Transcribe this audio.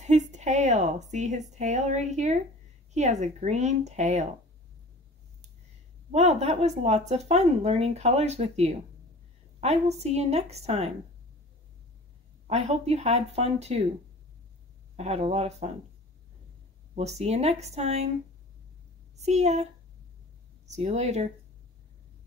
His tail. See his tail right here? He has a green tail. Well, that was lots of fun learning colors with you. I will see you next time. I hope you had fun too. I had a lot of fun. We'll see you next time. See ya. See you later.